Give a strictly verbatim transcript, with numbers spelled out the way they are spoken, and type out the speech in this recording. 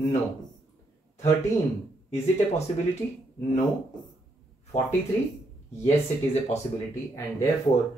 No. thirteen, is it a possibility? No. forty-three? Yes, it is a possibility, and therefore